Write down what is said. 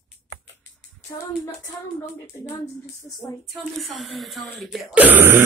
Tell them don't get the guns and just fight. Tell me something to tell them to get. Like.